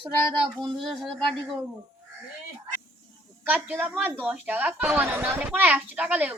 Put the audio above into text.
100 টাকা দাও, বন্ধুদের সাথে পার্টি করবো। কাচ্চোদা তোমার 10 টাকা কামানো না হলে কোনো 100 টাকা নেবো।